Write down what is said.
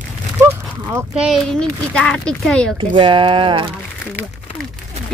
Oke, ini kita tiga ya, guys. Dua. Dua.